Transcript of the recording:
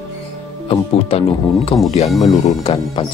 Empu Tanuhun kemudian menurunkan